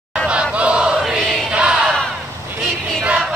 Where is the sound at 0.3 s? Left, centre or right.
Centre.